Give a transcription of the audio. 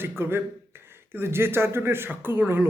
ঠিক করবে। কিন্তু যে চারজনের সাক্ষ্য গ্রহণ হলো।